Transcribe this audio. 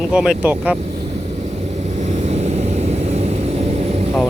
ก็ไม่ตกครับ เข้า